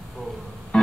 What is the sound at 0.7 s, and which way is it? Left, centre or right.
Music, centre.